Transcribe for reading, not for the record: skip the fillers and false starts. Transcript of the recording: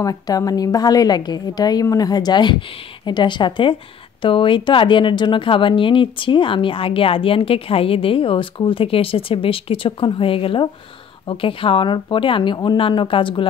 একটা মানে ভালোই লাগে, এটাই মনে হয় যায় এটার সাথে। তো এই তো আদিয়ানের জন্য খাবার নিয়ে নিচ্ছি। আমি আগে আদিয়ানকে খাইয়ে দেই, ও স্কুল থেকে এসেছে, বেশ কিছুক্ষণ হয়ে গেল। ওকে খাওয়ানোর পরে আমি অন্যান্য কাজগুলো